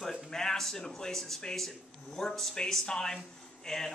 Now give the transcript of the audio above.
Put mass in a place in space, it warps space-time, and